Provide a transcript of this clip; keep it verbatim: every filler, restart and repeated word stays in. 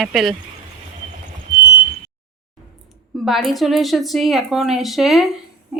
Apple. বাড়ি চলে এসেছি এখন, এসে।